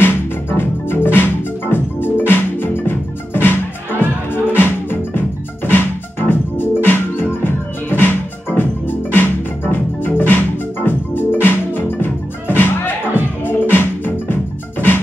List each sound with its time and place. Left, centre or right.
0.0 s music: left
4.6 s music: left